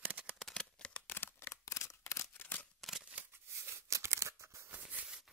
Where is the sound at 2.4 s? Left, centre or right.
Left.